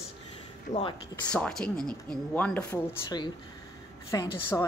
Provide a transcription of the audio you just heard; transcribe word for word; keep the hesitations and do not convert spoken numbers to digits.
Like exciting and, and wonderful to fantasize.